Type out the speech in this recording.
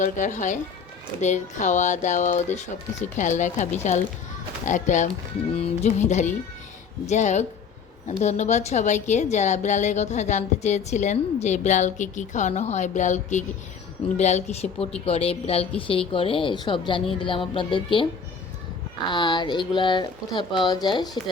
দরকার হয়। ওদের খাওয়া দাওয়া, ওদের সব কিছু খেয়াল রাখা বিশাল একটা জমিদারি। যাই হোক, ধন্যবাদ সবাইকে যারা বিড়ালের কথা জানতে চেয়েছিলেন যে বিড়ালকে কী খাওয়ানো হয়, বিড়াল কিসে পটি করে, বিড়াল কি সেই করে, সব জানিয়ে দিলাম আপনাদেরকে। আর এগুলা কোথায় পাওয়া যায় সেটা।